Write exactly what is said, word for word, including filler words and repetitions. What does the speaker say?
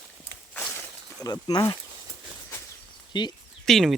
परत ना ही तीन.